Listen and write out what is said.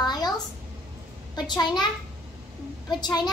Miles, but China.